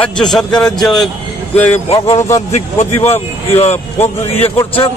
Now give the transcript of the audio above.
রাজ্য সরকারের যে অগণতান্ত্রিক প্রতিভা ইয়ে করছেন।